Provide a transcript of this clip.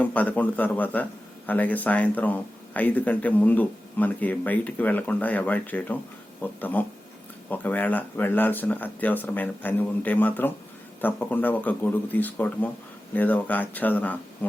11 తర్వాత అలాగే సాయంత్రం 5 కంటే ముందు మనకి బయటికి వెళ్లకుండా అవాయిడ్ చేయడం ఉత్తమం. ఒకవేళ వెళ్లాల్సిన అత్యవసరమైన పని ఉంటే మాత్రం తప్పకుండా ఒక గొడుగు తీసుకోవటము లేదా ఒక ఆచ్ఛాదన.